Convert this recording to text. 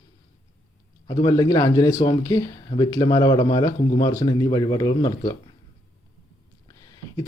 അതുമല്ലെങ്കിൽ ആഞ്ജനേയ സ്വാമിക്ക് വെറ്റിലമാല, വടമാല, കുങ്കുമാർച്ചന എന്നീ വഴിപാടുകളും നടത്തുക.